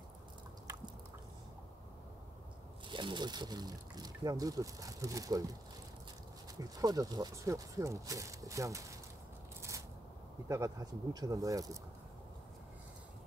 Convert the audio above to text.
깨먹을 수 없네. 그냥 넣어도 다 젖을 걸. 이렇게 풀어져서 소용없어. 그냥 이따가 다시 뭉쳐서 넣어야 될 것 같아.